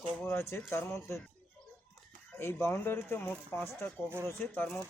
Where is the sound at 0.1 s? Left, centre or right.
Left.